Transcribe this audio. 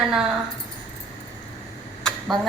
అన్న. బంగారు.